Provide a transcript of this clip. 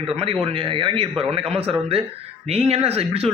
மாதிரி கொஞ்சம் இறங்கியிருப்பார். உடனே கமல் சார் வந்து நீங்கள் என்ன சார் இப்படி?